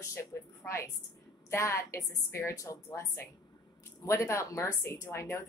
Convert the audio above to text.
With Christ. That is a spiritual blessing. What about mercy? Do I know